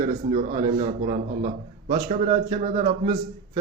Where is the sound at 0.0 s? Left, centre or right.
Right.